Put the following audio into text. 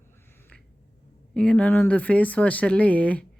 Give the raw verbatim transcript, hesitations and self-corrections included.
ಈಗ ನಾನೊಂದು ಫೇಸ್ ವಾಶಲ್ಲಿ.